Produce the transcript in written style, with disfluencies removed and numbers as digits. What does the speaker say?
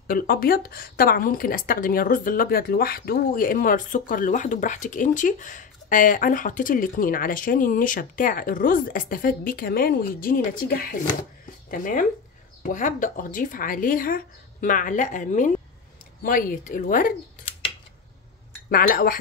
الأبيض. طبعا ممكن استخدم يا الرز الأبيض لوحده يا اما السكر لوحده، براحتك انتي. أنا حطيت الاتنين علشان النشا بتاع الرز استفاد بيه كمان ويديني نتيجة حلوة. تمام. وهبدا أضيف عليها معلقه من مية الورد، معلقه واحدة.